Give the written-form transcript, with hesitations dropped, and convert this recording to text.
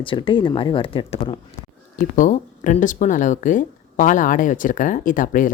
வச்சுக்கிட்டு இந்த மாதிரி வறுத்து எடுத்துக்கணும். இப்போது 2 ஸ்பூன் அளவுக்கு பாலை ஆடை வச்சுருக்கிறேன். இதை அப்படியே இதில்.